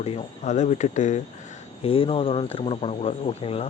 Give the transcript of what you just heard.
முடியும். அதை விட்டுட்டு ஏனோ தானோன்னு திருமணம் பண்ணக்கூடாது. ஓகேங்களா?